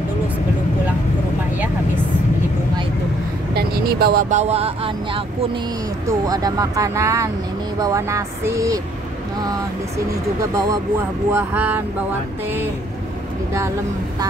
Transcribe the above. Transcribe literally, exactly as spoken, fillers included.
Dulu sebelum pulang ke rumah ya, habis beli bunga itu. Dan ini bawa-bawaannya aku nih, tuh ada makanan, ini bawa nasi. Nah, di sini juga bawa buah-buahan, bawa teh di dalam tas.